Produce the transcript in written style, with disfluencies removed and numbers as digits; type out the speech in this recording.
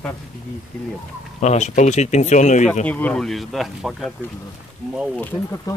Старше 50 лет. Ага, чтобы получить пенсионную визу. Не вырулишь, да, пока ты моложе. Они как-то.